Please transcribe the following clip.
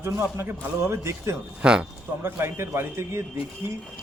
জন্য আপনাকে ভালোভাবে দেখতে হবে। হ্যাঁ। তো আমরা ক্লায়েন্টের বাড়িতে গিয়ে দেখি।